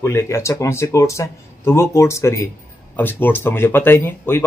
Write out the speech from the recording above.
को लेके। अच्छा कौन से कोट्स हैं, तो वो कोट्स करिए। अब कोट्स तो मुझे पता ही नहीं है, कोई।